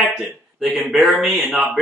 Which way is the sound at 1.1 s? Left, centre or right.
Right.